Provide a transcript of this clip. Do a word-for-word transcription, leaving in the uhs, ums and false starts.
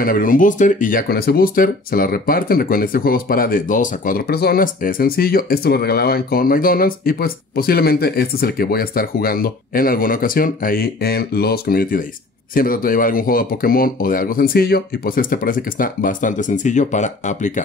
Abrir un booster y ya con ese booster se la reparten. Recuerden, este juego es para de dos a cuatro personas, es sencillo. Esto lo regalaban con McDonald's y pues posiblemente este es el que voy a estar jugando en alguna ocasión ahí en los Community Days. Siempre trato de llevar algún juego de Pokémon o de algo sencillo y pues este parece que está bastante sencillo para aplicar.